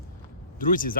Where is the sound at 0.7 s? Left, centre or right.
Left.